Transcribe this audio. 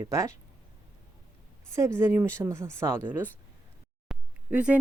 Biber. Sebzelerin yumuşamasını sağlıyoruz. Üzerine